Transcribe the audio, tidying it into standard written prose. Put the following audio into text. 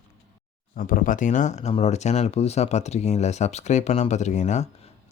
அப்புறம் பார்த்தீங்கன்னா நம்மளோட சேனல் புதுசாக பார்த்துருக்கீங்களா, சப்ஸ்கிரைப் பண்ணாமல் பார்த்துருக்கீங்கன்னா.